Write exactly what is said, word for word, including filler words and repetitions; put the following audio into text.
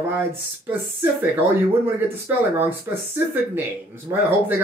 Provide specific, oh, you wouldn't want to get the spelling wrong, specific names. Well, I hope they got